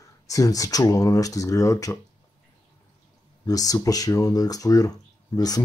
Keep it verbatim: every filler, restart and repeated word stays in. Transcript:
Sinoć se čulo ono nešto iz grejača. Bio sam se uplašio, onda je eksplodirao. Bio sam.